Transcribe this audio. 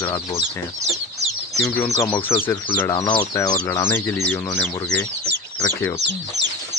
हज़रात बोलते हैं, क्योंकि उनका मकसद सिर्फ लड़ाना होता है और लड़ाने के लिए उन्होंने मुर्गे रखे होते हैं।